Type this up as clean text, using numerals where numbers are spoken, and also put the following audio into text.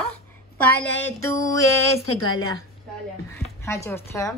Բալա է դու ես, թե Գալա։ Գալա։ Հաջորդը։